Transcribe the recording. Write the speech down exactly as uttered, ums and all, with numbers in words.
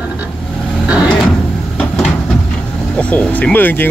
โอ้โหฝีมือจริง